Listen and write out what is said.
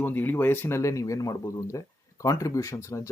ಒಂದು ಇಳಿ ವಯಸ್ಸಿನಲ್ಲೇ ನೀವೇನು ಮಾಡ್ಬೋದು ಅಂದರೆ ಕಾಂಟ್ರಿಬ್ಯೂಷನ್ಸ್ನ.